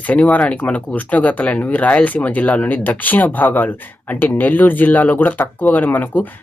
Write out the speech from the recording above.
శనివారానికి మనకు ఉష్ణోగ్రతలు అనేవి రాయలసీమ జిల్లాలోని దక్షిణ భాగాలు అంటే నెల్లూరు జిల్లాలో కూడా తక్కువగానే మనకు